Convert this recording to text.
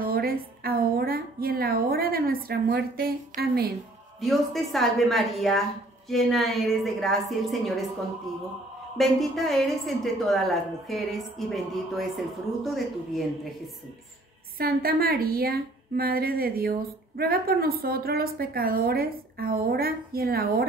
Ahora y en la hora de nuestra muerte. Amén. Dios te salve María, llena eres de gracia, el Señor es contigo. Bendita eres entre todas las mujeres y bendito es el fruto de tu vientre, Jesús. Santa María, Madre de Dios, ruega por nosotros los pecadores, ahora y en la hora